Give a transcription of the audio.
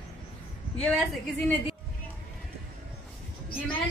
ये वैसे किसी ने दी, ये मैंने।